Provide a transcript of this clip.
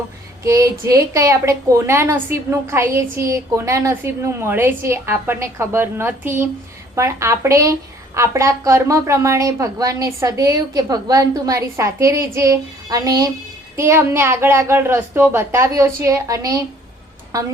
કે જે કંઈ આપણે કોના નસીબનું ખાઈએ છીએ, કોના નસીબનું મળે છે, આપણને ખબર નથી. પણ આપણે આપણા કર્મ પ્રમાણે ભગવાનને સદૈવ કે ભગવાન, તું મારી સાથે રહેજે, અને તે અમને આગળ આગળ રસ્તો બતાવ્યો છે અને અમને.